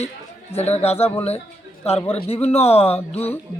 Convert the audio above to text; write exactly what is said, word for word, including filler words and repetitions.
যেটা গাঁজা বলে, তারপরে বিভিন্ন দু।